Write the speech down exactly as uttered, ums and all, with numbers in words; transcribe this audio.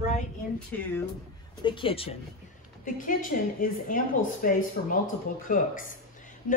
Right into the kitchen. The kitchen is ample space for multiple cooks.